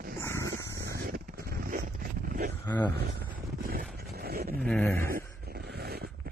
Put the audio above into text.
Yeah.